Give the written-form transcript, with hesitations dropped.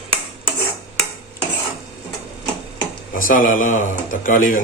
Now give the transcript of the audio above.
மசாலாலாம் தக்காளி.